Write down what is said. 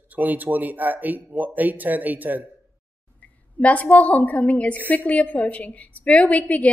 2020 at 8:10, 8:10. Basketball homecoming is quickly approaching. Spirit Week begins.